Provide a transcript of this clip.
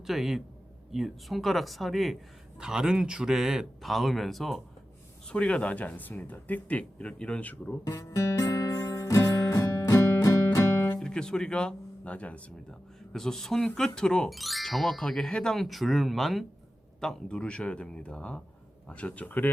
이 손가락 살이 다른 줄에 닿으면서 소리가 나지 않습니다. 띡띡 이런 식으로 이렇게 소리가 나지 않습니다. 그래서 손끝으로 정확하게 해당 줄만 딱 누르셔야 됩니다. 아셨죠? 그래.